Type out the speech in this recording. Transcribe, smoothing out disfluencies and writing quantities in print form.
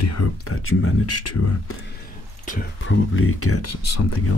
Hope that you manage to probably get something else.